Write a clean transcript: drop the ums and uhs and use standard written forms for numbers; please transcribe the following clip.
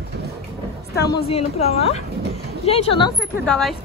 Estamos indo pra lá. Gente, eu não sei pedalar.